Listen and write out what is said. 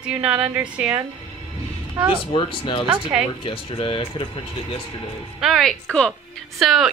Do you not understand? Oh. This works now. This didn't work yesterday. I could have printed it yesterday. All right, cool. So